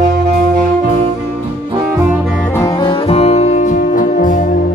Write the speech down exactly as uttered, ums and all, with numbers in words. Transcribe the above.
(no speech)